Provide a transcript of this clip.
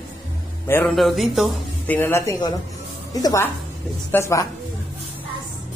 Meron daw dito. Tingnan natin kung ano. Dito pa? Taas pa?